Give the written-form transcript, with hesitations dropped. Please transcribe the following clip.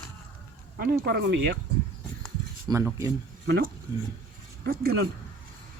Ano yung parang umiiyak? Manok yun. Manok? Hmm. Ba't ganun?